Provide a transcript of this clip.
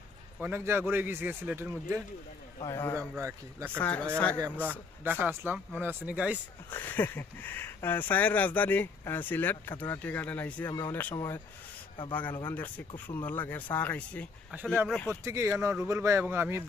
অনেক জায়গা ঘুরে গেছি সিলেটের মধ্যে। ঘুরে আমরা আর কি লাক্কাতুরা। এর আগে আমরা ঢাকা আসলাম, মনে আছে নি গাইস? চায়ের রাজধানী সিলেট, লাক্কাতুরা টি গার্ডেন আইছি আমরা। অনেক সময় বাগান উগান দেখছি, খুব সুন্দর লাগে, চা খাইছি। আসলে আমরা প্রত্যেকেই এখানে রুবেল ভাই এবং আমি।